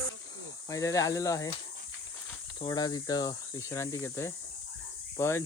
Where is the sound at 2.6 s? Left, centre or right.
Centre.